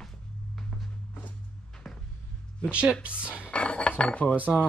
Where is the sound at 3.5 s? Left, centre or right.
Left.